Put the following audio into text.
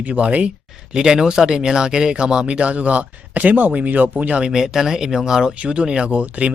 ပြုပါတယ်။လေတိုက်နှုန်းစတင်မြန်လာခဲ့တဲ့အခါမှာမိသားစုကအထဲမှာဝင်ပြီးတော့ပုန်းကြပေမဲ့သံလမ်းအိမ်မြှောင်ကတော့ရူးသွပ်နေတာကိုသတိ